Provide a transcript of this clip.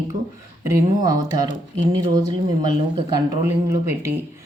మీకు రిమూవ్ అవుతారు. ఇన్ని రోజులు మిమ్మల్ని ఒక కంట్రోలింగ్లో పెట్టి.